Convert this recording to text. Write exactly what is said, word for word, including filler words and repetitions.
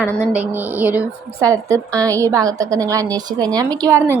ആണെന്നുണ്ടെങ്കിൽ ഈ ഒരു സ്ഥലത്ത്, ഈ ഭാഗത്തൊക്കെ നിങ്ങൾ അന്വേഷിച്ച് കഴിഞ്ഞാൽ മിക്കവാറും.